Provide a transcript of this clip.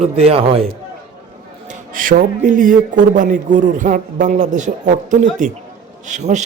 দেয়া হয়। সব মিলিয়ে কোরবানি গরুর হাট বাংলাদেশের অর্থনৈতিক।